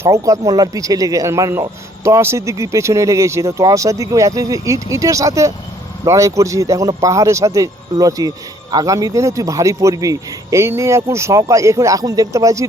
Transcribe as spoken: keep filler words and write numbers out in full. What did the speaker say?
শওকত মোল্লার পিছিয়ে লেগে, মানে ত্বহা সিদ্দিকির পেছনে লেগেছে। তো ত্বহা সিদ্দিকি এত ইট ইটের সাথে লড়াই করছিস, এখন পাহাড়ের সাথে লড়ছি, আগামী দিনে তুই ভারী পড়বি। এই নিয়ে এখন সরকার এখন এখন দেখতে পাচ্ছি।